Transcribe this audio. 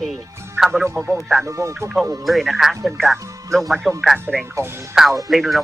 พระบรมวงศานุวงศ์ทุกพระองค์เลยนะคะเพิ่นก็ลงมาชมการแสดงของชาวเรณูน